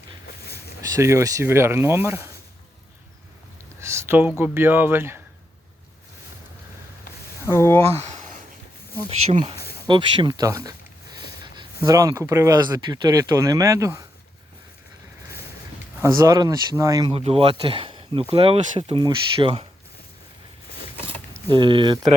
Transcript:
Ось його CVR номер. Стовгобіавель. О, в общем так. Зранку привезли 1,5 тони меду. А зараз починаємо годувати нуклеуси, тому що треба.